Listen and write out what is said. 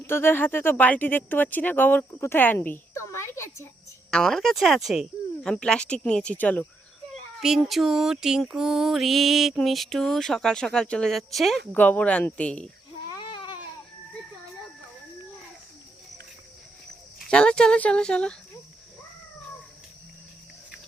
তোদের হাতে তো বালতি দেখতে পাচ্ছি না, গোবর কোথায় আনবি? তোমার কাছে আছে। আমার কাছে আছে, আমি প্লাস্টিক নিয়েছি, চলো। পিঞ্চু, টিঙ্কু, রিক, মিষ্টু সকাল সকাল চলে যাচ্ছে গোবর আনতে। হ্যাঁ, তো চলো গোবর নিয়ে আসি। চলো চলো চলো চলো।